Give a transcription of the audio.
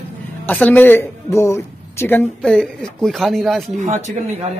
असल में वो चिकन पे कोई खा नहीं रहा इसलिए। हाँ, चिकन नहीं खा रहे।